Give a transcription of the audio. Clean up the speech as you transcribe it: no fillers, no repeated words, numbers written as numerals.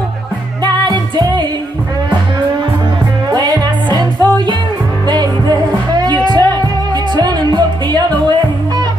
Night and day. When I send for you, baby, you turn and look the other way.